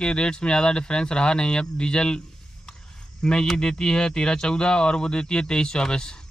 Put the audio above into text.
के रेट्स में ज़्यादा डिफरेंस रहा नहीं। अब डीजल में ये देती है 13-14 और वो देती है 23-24।